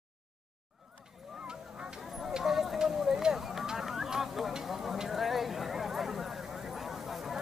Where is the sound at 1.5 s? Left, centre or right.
Centre.